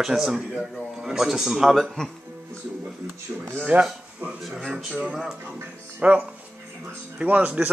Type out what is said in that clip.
Watching some Hobbit. Yeah. Sitting here chilling out. Well, he wanted us to do